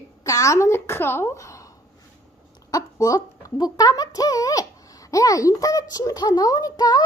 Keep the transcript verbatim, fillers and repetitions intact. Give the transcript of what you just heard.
까마니까. 아, 뭐, 뭐 까맣대. 야, 인터넷 치면 다 나오니까.